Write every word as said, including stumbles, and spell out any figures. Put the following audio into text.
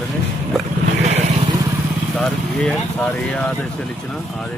Sir ఏ sir ఏ ఆదేశాలు ఇచ్చినా ఆదేశాలు.